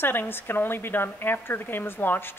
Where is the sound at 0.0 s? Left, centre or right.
Left.